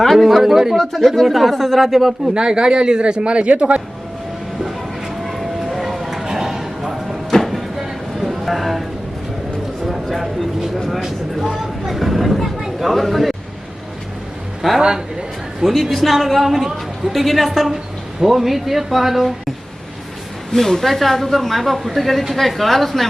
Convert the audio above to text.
पळत पळत चालले. तू तर असंच राहते बापू. नाही, गाडी आली जराशी, मला येतो का. काय हो? कोणी दिसणार गावामध्ये? कुठे गेले असताल? हो, मी तेच पाहिलो. मी उठायच्या अगोदर मायबाप कुठे गेले ते काही कळालंच नाही.